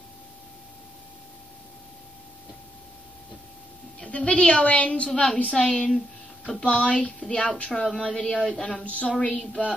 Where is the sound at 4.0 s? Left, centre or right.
Left.